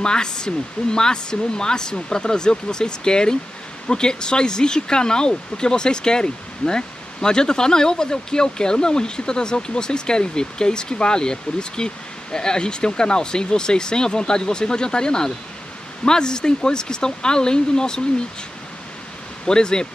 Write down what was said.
Máximo, o máximo, o máximo para trazer o que vocês querem, porque só existe canal porque vocês querem, né? Não adianta eu falar, não, eu vou fazer o que eu quero. Não, a gente tenta trazer o que vocês querem ver, porque é isso que vale, é por isso que a gente tem um canal. Sem vocês, sem a vontade de vocês, não adiantaria nada. Mas existem coisas que estão além do nosso limite. Por exemplo,